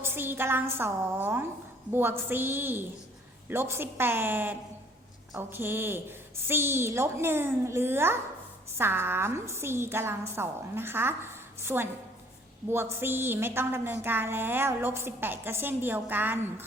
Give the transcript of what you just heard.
C กำลัง2บวก c ลบ18โอเค 4ลบ1เหลือ 3 c กำลัง2นะคะ ส่วนบวก c ไม่ต้องดำเนินการแล้วลบ18ก็เช่นเดียวกัน